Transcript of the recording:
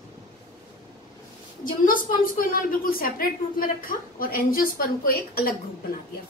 Gymnosperms को इन्होंने बिल्कुल सेपरेट ग्रुप में रखा और एंजियोस्पर्म को एक अलग ग्रुप बना दिया।